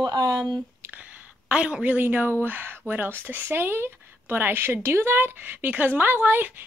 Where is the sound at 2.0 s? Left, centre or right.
Right.